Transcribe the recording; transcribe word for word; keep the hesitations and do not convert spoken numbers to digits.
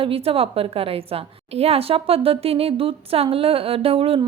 तवीचा वापर करायचा. हे अशा पद्धतीने दूध चांगलं ढवळून.